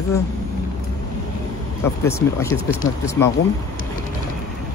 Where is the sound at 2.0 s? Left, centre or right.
Centre.